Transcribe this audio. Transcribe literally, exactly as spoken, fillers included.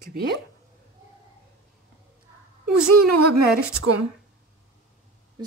كبير، وزينوها بمعرفتكم.